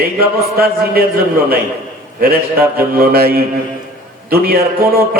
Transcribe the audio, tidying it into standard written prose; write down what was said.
এই ব্যবস্থা জিনের জন্য নাই, ফেরেশতার জন্য নাই, দুনিয়ার কোন।